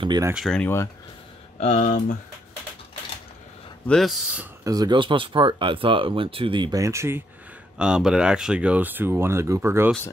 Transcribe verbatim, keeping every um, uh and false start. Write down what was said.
Gonna be an extra anyway. Um, this is the Ghostbuster part. I thought it went to the Banshee, um, but it actually goes to one of the Gooper Ghosts.